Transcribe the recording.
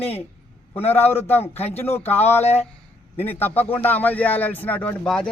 పునరావృతం కంటిన్యూ కావాలి, దీన్ని తప్పకుండా అమలు చేయాల్సినటువంటి బాధ్యత.